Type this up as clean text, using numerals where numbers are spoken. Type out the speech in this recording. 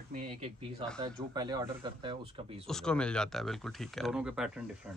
में एक एक पीस आता है, जो पहले ऑर्डर करता है उसका पीस उसको मिल जाता है, बिल्कुल ठीक है। दोनों के पैटर्न डिफरेंट।